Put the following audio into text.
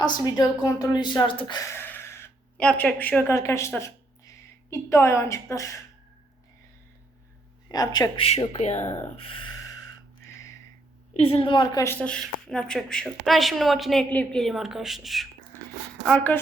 Nasıl bir döl kontrolüyse artık. Yapacak bir şey yok arkadaşlar. Gitti o hayvancıklar. Yapacak bir şey yok ya. Üzüldüm arkadaşlar. Yapacak bir şey yok. Ben şimdi makine ekleyip geleyim arkadaşlar. Arkadaşlar.